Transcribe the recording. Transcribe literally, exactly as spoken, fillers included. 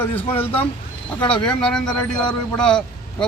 తీసుకొని వెళ్తాం. అక్కడ వేం నరేందర్ రెడ్డి గారు ఇప్పుడు.